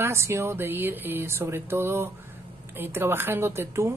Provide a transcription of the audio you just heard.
De ir sobre todo trabajándote tú.